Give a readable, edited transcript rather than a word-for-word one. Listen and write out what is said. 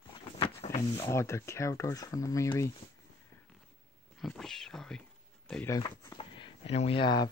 And all the characters from the movie. Oops, sorry. There you go. And then we have